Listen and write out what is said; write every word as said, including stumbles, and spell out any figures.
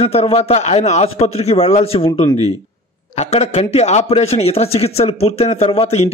తర్వాత ఆయన ఆసుపత్రికి వెళ్లాల్సి ఉంటుంది. అక్కడ కంటి ఆపరేషన్, ఇతర చికిత్సలు పూర్తయిన తర్వాత ఇంటికి.